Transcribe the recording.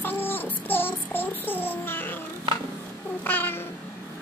Sa inyo yung experience ko, yung feeling na ano, yung parang